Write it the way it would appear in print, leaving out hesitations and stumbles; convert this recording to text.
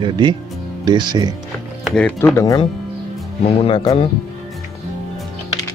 Menjadi DC, yaitu dengan menggunakan.